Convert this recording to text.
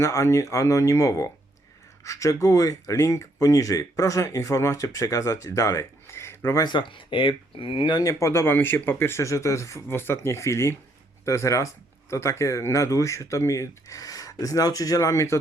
Anonimowo. Szczegóły, link poniżej. Proszę informację przekazać dalej. Proszę Państwa, no nie podoba mi się po pierwsze, że to jest w ostatniej chwili. To jest raz. To takie na duś, to mi z nauczycielami to.